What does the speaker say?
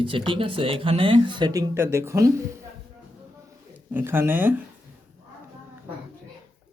ঠিক আছে, এখানে সেটিংটা দেখুন, এখানে।